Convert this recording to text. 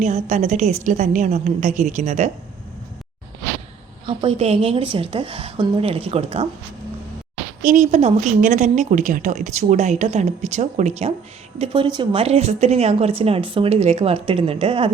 ആ തനത് ടേസ്റ്റിൽ തന്നെയാണ് ഉണ്ടാക്കിയിരിക്കുന്നത്. അപ്പോൾ ഈ തേങ്ങയും കൂടി ചേർത്ത് ഒന്നുകൂടി ഇളക്കി കൊടുക്കാം. ഇനിയിപ്പം നമുക്ക് ഇങ്ങനെ തന്നെ കുടിക്കാം കേട്ടോ. ഇത് ചൂടായിട്ടോ തണുപ്പിച്ചോ കുടിക്കാം. ഇതിപ്പോൾ ഒരു ചുമ്മാ രസത്തിന് ഞാൻ കുറച്ച് നട്ട്സും കൂടി ഇതിലേക്ക് വറുത്തിടുന്നുണ്ട്. അത്.